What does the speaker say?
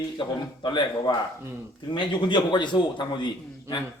กับผมตอนแรกบอกว่า ถึงแม้อยู่คนเดียวผมก็จะสู้ทำความดีนะ